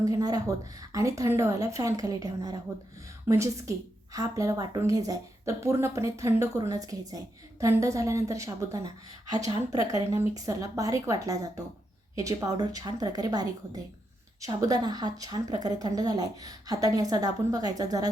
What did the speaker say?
घेणार आहोत आणि थंड व्हायला फॅनखाली ठेवणार आहोत. म्हणजेच की हा आपल्याला वाटून घ्यायचा आहे, तर पूर्णपणे थंड करूनच घ्यायचा आहे. थंड झाल्यानंतर साबुदाणा हा छान प्रकारे ना मिक्सरला बारीक वाटला जातो. ह्याची पावडर छान प्रकारे बारीक होते. साबुदाणा हा छान प्रकारे थंड झाला आहे. हाताने असा दाबून बघायचा, जरा.